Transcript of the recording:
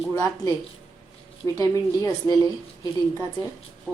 गुळातले vitamin D असलेले हे डिंकाचे.